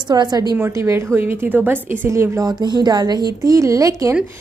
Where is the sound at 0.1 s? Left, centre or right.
Right.